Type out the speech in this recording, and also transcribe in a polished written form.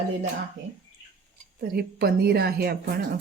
आलेलं आहे. तर हे पनीर आहे आपण.